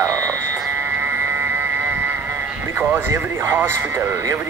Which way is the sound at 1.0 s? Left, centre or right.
Right.